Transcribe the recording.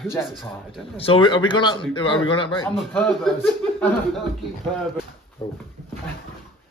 Jackpot. So are we going out? Are we going out, Brian? I'm a pervert. I'm a fucking pervert. Oh.